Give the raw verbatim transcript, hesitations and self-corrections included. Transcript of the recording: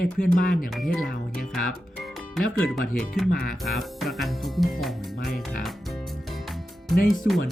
ศเพื่อนบ้านอย่างประเทศลาวเนี่ยครับ แล้วเกิดอุบัติเหตุขึ้นมาครับ ประกันเขาคุ้มครองหรือไม่ครับ ในส่วน